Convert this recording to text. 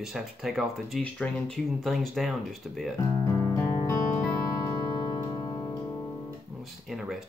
Just have to take off the G string and tune things down just a bit. It's interesting.